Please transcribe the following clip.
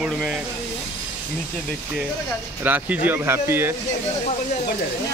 Mood में नीचे देख के। राखी जी अब हैप्पी है।